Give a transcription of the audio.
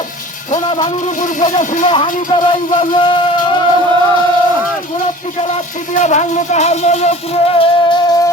সোনা ভানুর উপর পড়েছিল হানি তারাই গেল। ঘোড়ার দিকে লাথি দিয়ে ভাঙলো তাহার মলক রে।